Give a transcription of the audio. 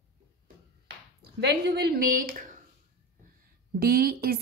When you will make D is